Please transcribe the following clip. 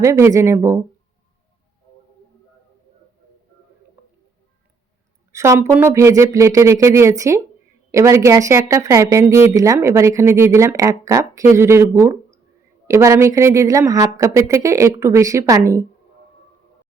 ভেজে নেব। সম্পূর্ণ ভেজে প্লেটে রেখে দিয়েছি। এবার গ্যাসে একটা ফ্রাই প্যান দিয়ে দিলাম। এবার এখানে দিয়ে দিলাম 1 কাপ খেজুরের গুড়। এবার আমি এখানে দিয়ে দিলাম হাফ কাপের থেকে একটু বেশি পানি।